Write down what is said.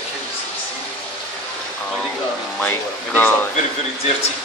Oh my God. Very, very dirty.